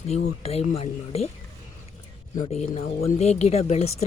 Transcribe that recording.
ನೀವು ಟ್ರೈ ಮಾಡಿ ನೋಡಿ. ನೋಡಿ, ನಾವು ಒಂದೇ ಗಿಡ ಬೆಳೆಸಿದ್ರೆ.